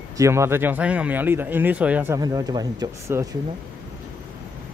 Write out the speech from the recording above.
基隆发在基隆三莺苗栗的英利说一下3分钟992区呢。